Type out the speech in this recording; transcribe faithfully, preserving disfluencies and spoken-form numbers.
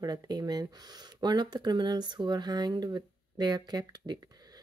Death. Amen. One of the criminals who were hanged with there kept.